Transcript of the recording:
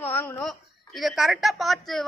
வாங்கணும். இதை கரெக்டாக பார்த்து.